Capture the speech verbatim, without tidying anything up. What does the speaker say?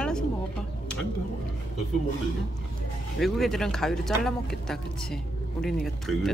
잘라서 먹어봐. 아니, 더 쏘 먹으면 되지. 외국 애들은 가위로 잘라 먹겠다, 그치? 우리는 이거 탁.